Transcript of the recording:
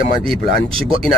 My people, and she go in.